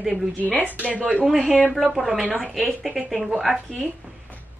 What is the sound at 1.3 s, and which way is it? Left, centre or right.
Speech, centre.